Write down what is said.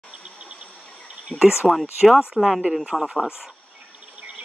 This one just landed in front of us.